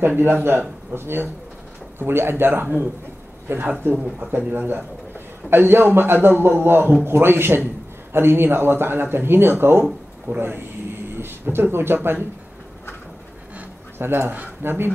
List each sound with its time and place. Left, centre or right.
0.0 s speech: right
13.9 s speech: right